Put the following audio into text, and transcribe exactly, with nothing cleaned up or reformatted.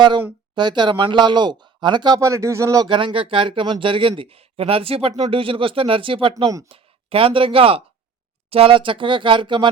తదితర మండలాల్లో అనకాపల్లి డివిజన్లో ఘనంగా కార్యక్రమం జరిగింది. ఇక నర్సీపట్నం డివిజన్కి వస్తే నర్సీపట్నం కేంద్రంగా చాలా చక్కగా కార్యక్రమాన్ని.